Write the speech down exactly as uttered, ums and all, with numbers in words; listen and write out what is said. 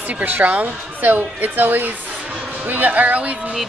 Super strong, so it's always, we are always need.